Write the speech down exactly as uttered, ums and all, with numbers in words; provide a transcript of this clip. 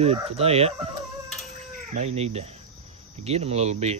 Good for that. May need to, to get them a little bit.